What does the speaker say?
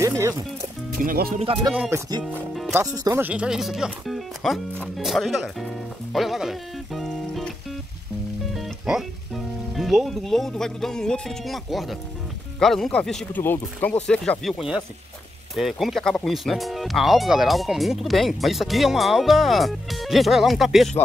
Mesmo. Que o negócio não é brincadeira não, rapaz. Isso aqui tá assustando a gente. Olha isso aqui, ó. Ó. Olha aí, galera. Olha lá, galera. Ó. Um lodo, o lodo vai grudando no outro, fica tipo uma corda. Cara, eu nunca vi esse tipo de lodo. Então você que já viu, conhece, como que acaba com isso, né? A alga, galera, alga comum, tudo bem. Mas isso aqui é uma alga... Gente, olha lá, um tapete lá.